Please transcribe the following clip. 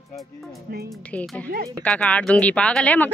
नहीं। ठीक है, मक्का काट दूंगी, पागल है मक्का।